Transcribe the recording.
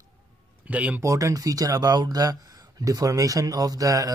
The important feature about the deformation of the